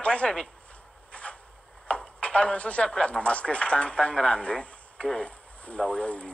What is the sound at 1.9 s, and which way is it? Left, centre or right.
A woman's voice, left.